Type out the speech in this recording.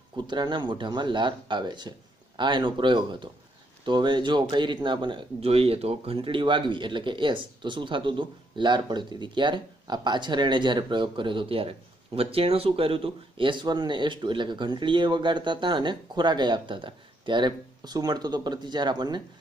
કૂતરાના મોઢામાં લાર આવે છે. આ એનો પ્રયોગ હતો. તો હવે જો કઈ રીતના આપણને જોઈએ તો ઘંટડી વાગવી એટલે કે એસ, તો શું થતું હતું? લાર પડતી હતી. ક્યારે? આ પાછળ એણે જ્યારે પ્રયોગ કર્યો હતો ત્યારે. વચ્ચે એણે શું કર્યું હતું? S1 ને S2, એટલે કે ઘંટડીએ વગાડતા હતા અને ખોરાક આપતા હતા, ત્યારે શું મળતો હતો પ્રતિચાર આપણને?